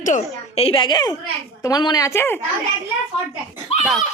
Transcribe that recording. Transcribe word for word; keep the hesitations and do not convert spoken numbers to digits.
তো এই ব্যাগে তোমার মনে আছে? দাও।